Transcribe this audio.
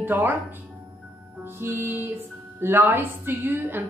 Dark. He lies to you and